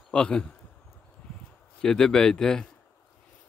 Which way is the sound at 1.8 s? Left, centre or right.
Centre.